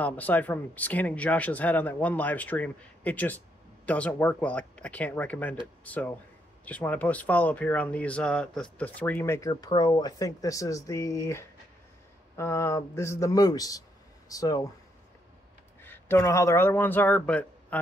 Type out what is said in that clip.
Aside from scanning Josh's head on that one live stream, it just doesn't work well. I can't recommend it. So just want to post a follow-up here on these, the 3DMaker Pro. I think this is the Moose. So don't know how their other ones are, but